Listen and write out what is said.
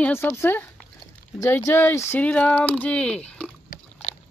है सबसे। जय जय श्री राम जी।